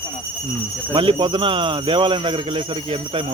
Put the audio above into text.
మళ్ళీ పొద్దున దేవాలయం దగ్గరికి వెళ్ళేసరికి ఎంత టైం?